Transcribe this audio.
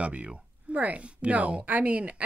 Right. No, I mean,